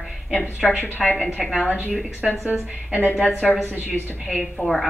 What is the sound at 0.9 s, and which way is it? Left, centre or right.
Speech, left.